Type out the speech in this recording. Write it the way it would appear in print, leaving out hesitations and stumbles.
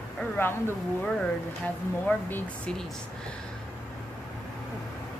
Around the world have more big cities.